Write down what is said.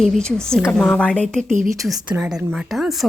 TV చూస్తున్నాడు. మా వాడైతే టీవీ చూస్తున్నాడు అనమాట. సో.